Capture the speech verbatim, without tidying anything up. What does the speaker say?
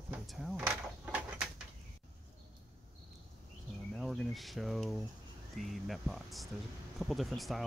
For the tower. So now we're going to show the netbots. There's a couple different styles.